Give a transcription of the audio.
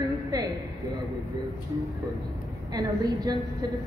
True faith. That I will bear true faith and allegiance to the